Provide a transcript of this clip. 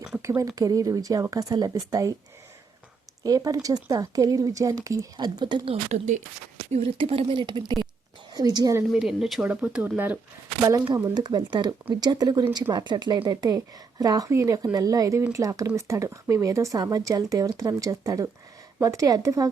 ముఖ్యమైన కెరీర్ విజయ అవకాశాలు లభిస్తాయి. ఏ పని చేసినా కెరీర్ విజయానికి అద్భుతంగా ఉంటుంది. ఈ వృత్తిపరమైనటువంటి విజయాలను మీరు ఎన్నో చూడబోతూ ఉన్నారు. బలంగా ముందుకు వెళ్తారు. విద్యార్థుల గురించి మాట్లాడలేదైతే రాహు ఈయన యొక్క నెలలో 5 ఇంట్లో ఆక్రమిస్తాడు. మీ మేధో సామర్థ్యాలు తీవ్రతరం చేస్తాడు. మొదటి అర్ధ.